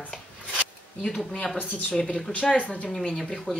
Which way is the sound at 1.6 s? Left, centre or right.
Left.